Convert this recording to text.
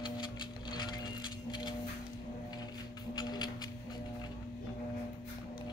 (no speech)